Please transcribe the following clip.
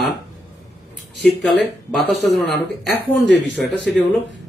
আর শীতকালে বাতাসটা যেন না ঢোকে। এখন যে বিষয়টা সেটি হলো